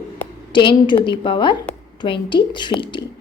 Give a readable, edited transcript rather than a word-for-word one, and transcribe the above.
10 to the power 23 t.